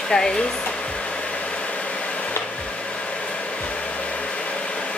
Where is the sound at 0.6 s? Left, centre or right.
Left.